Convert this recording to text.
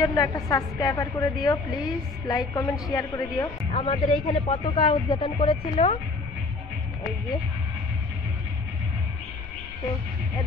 জন্য একটা সাবস্ক্রাইবার করে দিও please, like comment share করে দিও। আমাদের এইখানে পতাকা উদ্ঘাটন করেছিল, এই যে তো।